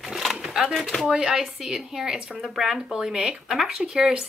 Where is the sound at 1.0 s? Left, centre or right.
Centre.